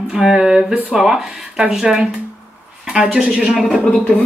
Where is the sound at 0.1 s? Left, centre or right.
Centre.